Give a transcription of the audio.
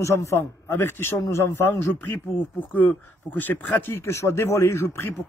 Nos enfants, avertissons nos enfants. Je prie pour que ces pratiques soient dévoilées. Je prie pour